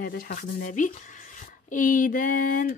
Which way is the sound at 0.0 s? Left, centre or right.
Left.